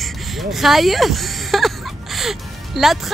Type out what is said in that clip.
خايف؟ لا.